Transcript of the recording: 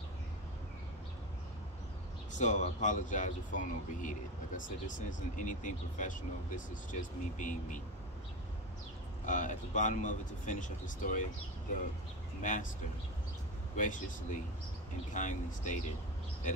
So I apologize, the phone overheated. Like I said, this isn't anything professional. This is just me being me. At the bottom of it, to finish up the story, the master graciously and kindly stated that